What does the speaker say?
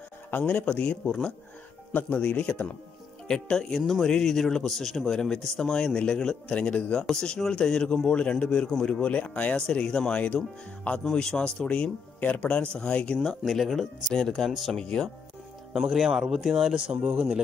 അങ്ങനെ പതിയെ പൂർണ്ണ നഗ്നതയിലേക്ക് എത്തണം. 8, എന്നും ഒരേ രീതിയിലുള്ള പൊസിഷന് പകരം വ്യത്യസ്തമായ നിലകൾ തിരഞ്ഞെടുക്കുക. പൊസിഷനുകൾ തിരഞ്ഞെടുക്കുമ്പോൾ രണ്ടുപേർക്കും ഒരുപോലെ ആയാസരഹിതമായതും ആത്മവിശ്വാസത്തോടെയും ഏർപ്പെടാൻ സഹായിക്കുന്ന നിലകൾ തിരഞ്ഞെടുക്കാൻ ശ്രമിക്കുക. നമുക്കറിയാം 64 സംഭോഗ നില.